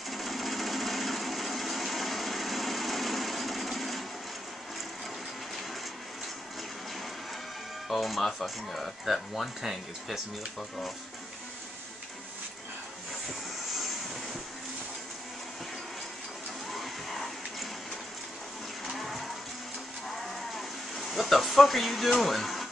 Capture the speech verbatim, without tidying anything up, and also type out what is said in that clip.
Oh my fucking god. That one tank is pissing me the fuck off. What the fuck are you doing?